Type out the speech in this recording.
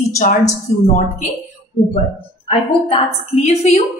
Charge Q0 के ऊपर। I hope that's clear for you.